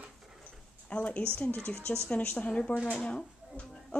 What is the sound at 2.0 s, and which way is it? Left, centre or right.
Speech, left.